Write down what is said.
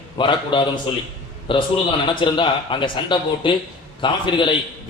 வரக்கூடாதுன்னு சொல்லி. ரசூலுல்லாஹ் நினைச்சிருந்தா அங்க சண்டை போட்டு காஃபிர்களை